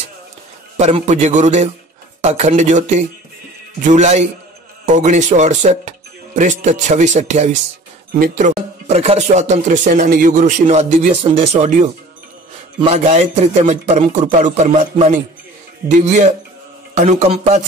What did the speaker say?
પરમ પૂજ્ય ગુરુદેવ, અખંડ જ્યોતિ, જુલાઈ 1968, પૃષ્ઠ 26-28. મિત્રો, પ્રખર સ્વાતંત્ર્ય સેનાની યુગ ઋષિનો આ દિવ્ય સંદેશ ઓડિયો માં ગાયત્રી તેમજ પરમ કૃપાળુ પરમાત્માની દિવ્ય અનુકંપા.